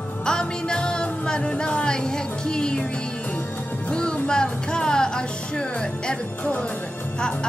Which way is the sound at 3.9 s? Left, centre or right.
Centre.